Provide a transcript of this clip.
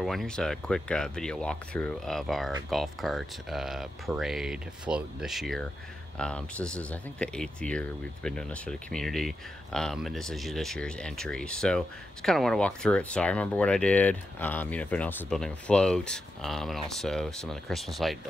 Everyone, here's a quick video walkthrough of our golf cart parade float this year. So this is, I think, the 8th year we've been doing this for the community, and this is this year's entry. So just kind of want to walk through it so I remember what I did, you know, if anyone else is building a float, and also some of the Christmas light